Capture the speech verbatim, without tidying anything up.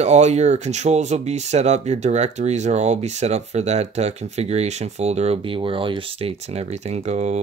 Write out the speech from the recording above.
All your controls will be set up, your directories are all be set up for that uh, configuration folder will be where all your states and everything go.